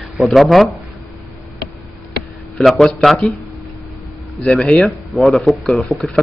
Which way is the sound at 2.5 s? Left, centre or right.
Centre.